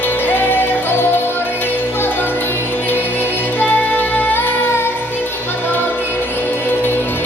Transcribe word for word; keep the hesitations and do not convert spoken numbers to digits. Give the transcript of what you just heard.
Де гори полонини, де срібні потоки.